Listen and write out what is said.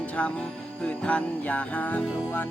ช้ำพืชทันอย่าหาครวน